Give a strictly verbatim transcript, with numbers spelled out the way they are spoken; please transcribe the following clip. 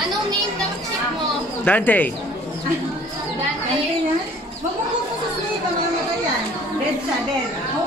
Anong name ng chick mo? Dante. Dante? Wag mo mo sa snake, mamamatay yan. Dead siya, dead.